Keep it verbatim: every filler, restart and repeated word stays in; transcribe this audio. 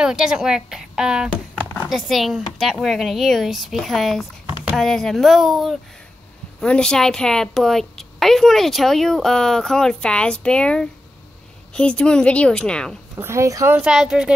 It doesn't work, uh, the thing that we're gonna use, because uh, there's a mode on this iPad, but I just wanted to tell you, uh, Colin Fazbear, he's doing videos now, okay? Colin Fazbear's gonna